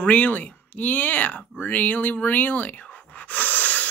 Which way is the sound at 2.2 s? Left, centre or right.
Left.